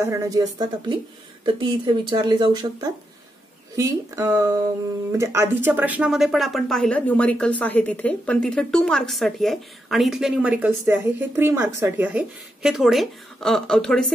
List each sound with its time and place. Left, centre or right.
0.0 s a woman's voice: centre